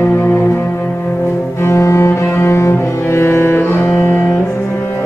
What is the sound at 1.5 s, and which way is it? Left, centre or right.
Cello, left.